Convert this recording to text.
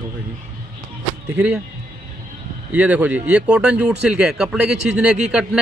दिख रही है, ये देखो जी, ये cotton jute silk है। कपड़े की छीजने की, कटने।